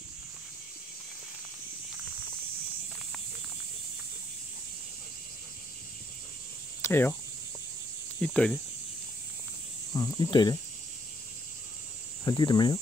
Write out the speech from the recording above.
ええよ。行っといで。うん、行っといで。入ってきてもいいよ。